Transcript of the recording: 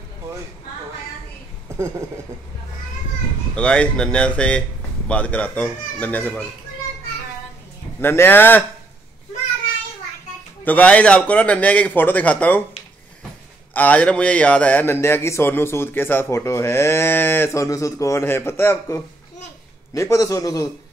तो गाइस नन्या से बात कराता हूँ, नन्या से बात। नन्या, तो गाइस आपको ना नन्या की एक फोटो दिखाता हूँ। आज ना मुझे याद आया नन्या की सोनू सूद के साथ फोटो है। सोनू सूद कौन है पता है आपको? नहीं पता सोनू सूद।